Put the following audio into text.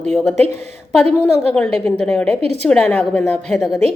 പൊതുയോഗത്തിൽ 13 അംഗങ്ങളുടെ പിന്തുണയോടെ പിരിച്ചുവിടാനാകുമെന്ന ഭേദഗതി.